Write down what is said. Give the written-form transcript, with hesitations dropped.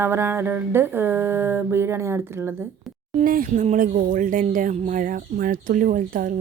Red ബീഡാണ് ഞാൻ എടുത്തിട്ടുള്ളത്. പിന്നെ നമ്മൾ ഗോൾഡന്റെ മഴത്തുള്ളി പോലത്തെ ആ ഒരു.